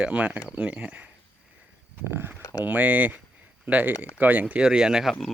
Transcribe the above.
อะมากครับนี่ฮะ คงไม่ ได้ก็อย่างที่เรียนนะครับ